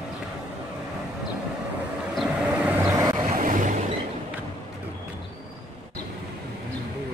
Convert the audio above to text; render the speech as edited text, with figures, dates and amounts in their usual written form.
(no speech)